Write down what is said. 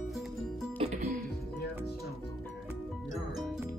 He says, yeah, this sounds okay. You're all right.